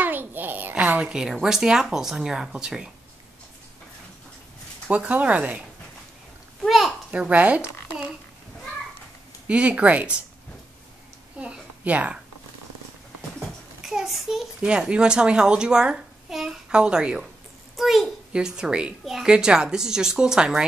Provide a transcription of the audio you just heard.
Alligator. Alligator. Where's the apples on your apple tree? What color are they? Red. They're red? Yeah. You did great. Yeah. Yeah. Kissy? Yeah. You want to tell me how old you are? Yeah. How old are you? 3. You're 3. Yeah. Good job. This is your school time, right?